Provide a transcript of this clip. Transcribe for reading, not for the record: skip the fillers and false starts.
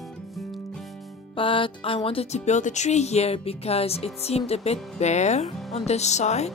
But I wanted to build a tree here because it seemed a bit bare on this side.